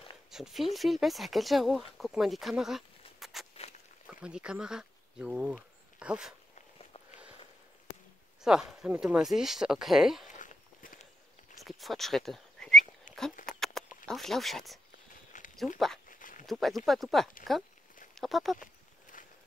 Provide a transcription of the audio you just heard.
Schon viel, viel besser, gell, Charo? Guck mal in die Kamera. Guck mal in die Kamera. So, auf. So, damit du mal siehst, okay. Es gibt Fortschritte. Komm, auf, lauf, Schatz. Super, super, super, super. Komm, hopp, hopp, hopp.